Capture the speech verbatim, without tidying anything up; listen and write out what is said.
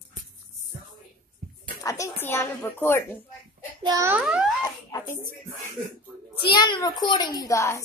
I think Tiana's recording. No. I think Tiana's recording, you guys.